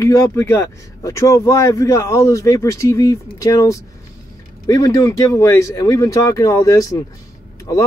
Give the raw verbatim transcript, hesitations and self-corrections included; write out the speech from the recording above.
You Up, we got a Trove Live, we got all those Vapors T V channels. We've been doing giveaways, and we've been talking all this, and a lot.